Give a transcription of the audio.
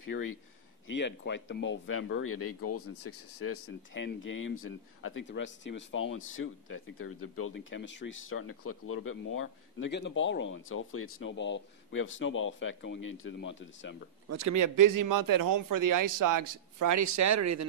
Peary, he had quite the Movember. He had 8 goals and 6 assists in 10 games, and I think the rest of the team is following suit. I think they're building chemistry, starting to click a little bit more, and they're getting the ball rolling. So hopefully we have a snowball effect going into the month of December. Well, it's going to be a busy month at home for the IceHogs. Friday, Saturday, the